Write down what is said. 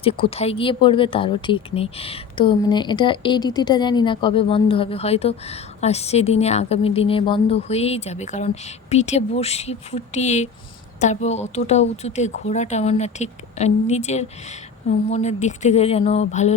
যে কোথায় গিয়ে পড়বে তারও ঠিক নেই। তো মানে এটা এই রীতিটা জানি না কবে বন্ধ হবে, হয়তো আসছে দিনে, আগামী দিনে বন্ধ হয়েই যাবে। কারণ পিঠে বড়শি ফুটিয়ে তারপর অতটা উঁচুতে ঘোরাটা আমার না ঠিক নিজের মনের দিক থেকে যেন ভালো।